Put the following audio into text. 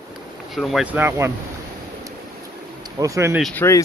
Shouldn't waste that one. Also in these trees.